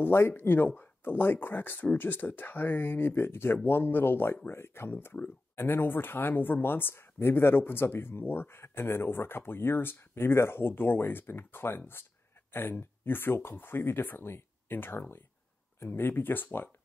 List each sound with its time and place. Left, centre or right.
0.0 s speech: left